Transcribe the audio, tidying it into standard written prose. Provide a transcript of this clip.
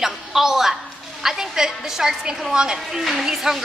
Them all up. I think that the sharks can come along and he's hungry.